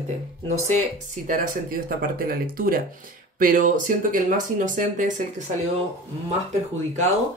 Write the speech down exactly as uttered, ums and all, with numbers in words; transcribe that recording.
No sé si te hará sentido esta parte de la lectura, pero siento que el más inocente es el que salió más perjudicado.